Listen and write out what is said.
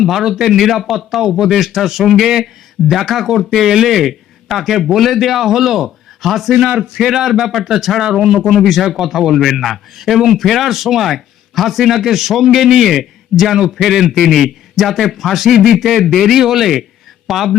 ভারতের নিরাপত্তা উপদেষ্টার সঙ্গে দেখা করতে এলে তাকে বলে দেয়া হলো হাসিনার ফেরার ব্যাপারটা ছাড়া আর অন্য কোনো বিষয়ে কথা বলবেন না, এবং ফেরার সময় হাসিনাকে সঙ্গে নিয়ে যেন ফেরেন তিনি, যাতে ফাঁসি দিতে দেরি হলে পাবলিক।